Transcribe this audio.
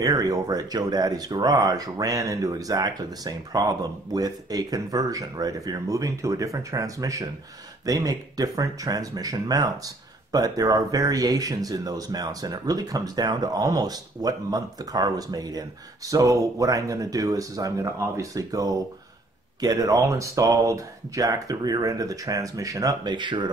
Barry over at JoDaddy's Garage ran into exactly the same problem with a conversion, right? If you're moving to a different transmission, they make different transmission mounts, but there are variations in those mounts, and it really comes down to almost what month the car was made in. So what I'm going to do is I'm going to obviously go get it all installed, jack the rear end of the transmission up, make sure it